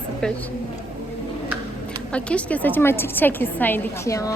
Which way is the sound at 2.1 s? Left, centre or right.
Centre.